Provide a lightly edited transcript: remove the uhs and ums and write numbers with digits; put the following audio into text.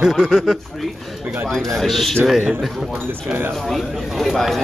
We got do I should. This guy out.